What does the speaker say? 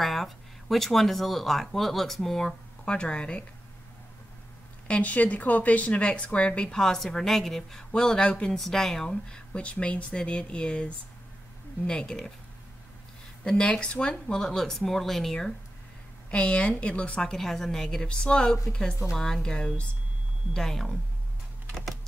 Graph, which one does it look like? Well, it looks more quadratic. And should the coefficient of x squared be positive or negative? Well, it opens down, which means that it is negative. The next one, well, it looks more linear, and it looks like it has a negative slope because the line goes down.